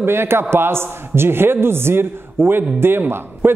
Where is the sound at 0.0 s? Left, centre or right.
Right.